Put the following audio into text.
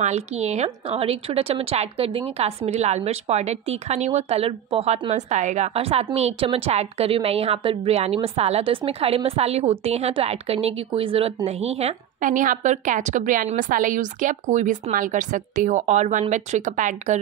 किए हैं। और एक छोटा चम्मच ऐड कर देंगे काश्मीरी लाल मिर्च पाउडर, तीखा नहीं हुआ, कलर बहुत मस्त आएगा। और साथ में एक चम्मच ऐड कर रही हूँ मैं यहाँ पर बिरयानी मसाला। तो इसमें खड़े मसाले होते हैं तो ऐड करने की कोई ज़रूरत नहीं है। मैंने यहाँ पर कैच का बिरयानी मसाला यूज़ किया, आप कोई भी इस्तेमाल कर सकते हो। और 1/3 कप ऐड कर